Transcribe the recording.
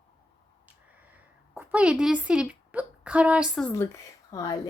Kupa yedilisiyle bir kararsızlık hali.